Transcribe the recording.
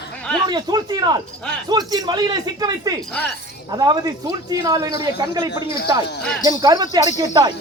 உன்னுடைய சூழ்ச்சியினால் சூழ்ச்சியின் வழியிலே சிக்க வைத்து, அதாவது சூழ்ச்சியினால் என்னுடைய கண்களை பிடுங்கி விட்டாய், என் கர்வத்தை அடக்கி விட்டாய்.